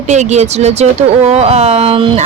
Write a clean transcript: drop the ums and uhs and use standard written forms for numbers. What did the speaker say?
পেয়ে গিয়েছিল, যেহেতু ও।